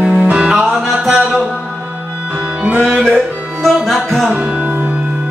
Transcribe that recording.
あなたの胸の中。